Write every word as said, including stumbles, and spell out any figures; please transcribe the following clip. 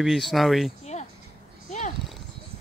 Snowy. Yeah. Yeah.